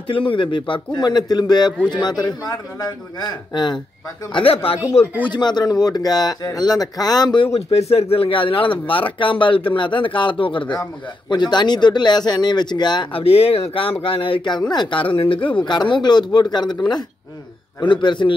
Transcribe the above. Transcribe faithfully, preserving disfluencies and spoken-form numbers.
திரும்புங்க தம்பி, பக்குவம் பண்ண திரும்பு பூச்சி மாத்திரை. மாடு நல்லா இருக்குதுங்க. ஆ அதான் பக்குவம் ஒரு பூச்சி மாத்திரை ஒன்று போட்டுங்க. நல்லா அந்த காம்பு கொஞ்சம் பெருசாக இருக்குது இல்லைங்க, அதனால அந்த வரக்காம்பு அழுத்தம்னா தான் அந்த காலை தூக்குறது. கொஞ்சம் தண்ணி தொட்டு லேசாக எண்ணெயை வச்சுங்க. அப்படியே காம்பு கா கறந்தா கரை நின்றுக்கு கடமுக்குள்ள ஊற்றி போட்டு கறந்துட்டோம்னா ஒன்றும் பிரச்சனை.